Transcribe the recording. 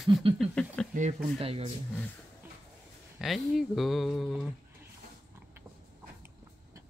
매일 본다 이거를. 아이고.